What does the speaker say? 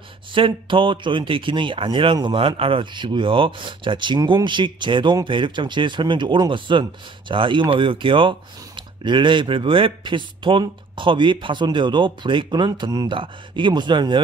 센터 조인트의 기능이 아니라는 것만 알아주시고요. 자, 진공식 제동 배력장치의 설명 중 옳은 것은, 자, 이것만 외울게요. 릴레이 밸브의 피스톤 컵이 파손되어도 브레이크는 듣는다. 이게 무슨 말이냐면